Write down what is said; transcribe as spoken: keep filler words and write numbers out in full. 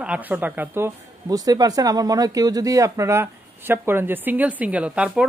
আটশো টাকা। তো বুঝতেই পারছেন, আমার মনে হয় কেউ যদি আপনারা হিসাব করেন যে সিঙ্গেল সিঙ্গেলও তারপর।